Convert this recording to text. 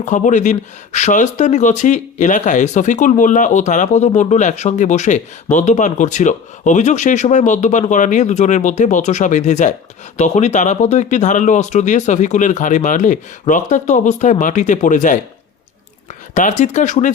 খবর, এদিন সয়স্তানিগছি এলাকায় শফিকুল মোল্লা ও তারাপদ মণ্ডল একসঙ্গে বসে মদ্যপান করছিল। অভিযোগ, সেই সময় মদ্যপান করা নিয়ে দুজনের মধ্যে বচসা বেঁধে যায়। তখনই তারাপদ একটি ধারালো অস্ত্র দিয়ে শফিকুলের ঘাড়ে মারলে রক্তাক্ত অবস্থায় মাটিতে পড়ে যায়। তার চিৎকার শুনে